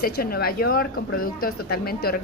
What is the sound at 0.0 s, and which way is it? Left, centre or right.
A woman's voice, left.